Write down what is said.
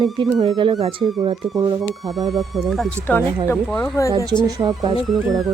অনেকদিন হয়ে গেল গাছের গোড়াতে কোনো রকম খাবার বা খোদাই কিছু করা হয়নি, তার জন্য সব গাছগুলো গোড়া।